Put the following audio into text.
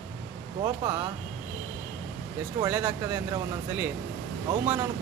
ಕೋಪ ಎಷ್ಟು ಒಳ್ಳೇದಾಗ್ತದೆ ಅಂದರೆ ಒಂದೊಂದ್ಸಲಿ ಅವಮಾನನೂ.